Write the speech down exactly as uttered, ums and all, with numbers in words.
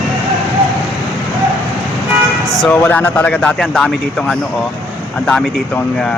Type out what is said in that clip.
So wala na talaga dati, ang dami ditong ano oh, ang dami ditong ah,